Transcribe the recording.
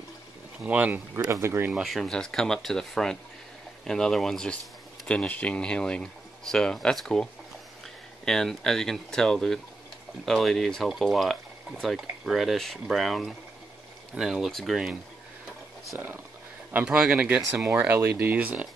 One of the green mushrooms has come up to the front, and the other one's just finishing healing. So that's cool. And as you can tell, the LEDs help a lot. It's like reddish brown, and then it looks green. So I'm probably going to get some more LEDs.